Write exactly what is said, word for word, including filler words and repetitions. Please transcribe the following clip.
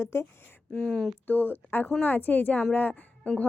তো এখনও আছে। এই যে আমরা ঘর।